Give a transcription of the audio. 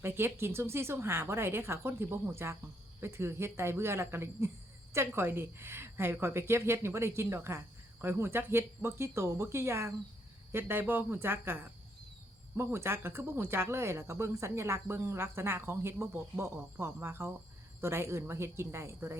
ไปเก็บกินซุ่มซี่ซุ่มหาบ่ได้เด้ค่ะ คนที่บ่ฮู้จัก ไปถือเห็ดไตเบื่อแล้วก็เลย จังข่อยนี่ให้ข่อยไปเก็บเห็ดนี่บ่ได้กินดอกค่ะข่อยฮู้จักเห็ดบ่กี่โตบ่กี่อย่างเห็ดใดบ่ฮู้จักก็ บ่ฮู้จักก็คือบ่ฮู้จักเลยแล้วก็เบิ่งสัญลักษณ์เบิ่งลักษณะของเห็ดบ่ออกพร้อมว่าเขาตัวใดเอิ้นว่าเห็ดกินได้ตัวใด